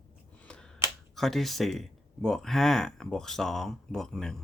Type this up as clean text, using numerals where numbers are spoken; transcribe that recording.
ข้อที่ 4 บวก 5 บวก 2 บวก 1